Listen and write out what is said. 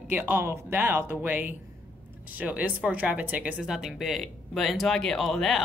Get all of that out the way. So it's for traffic tickets. It's nothing big. But until I get all of that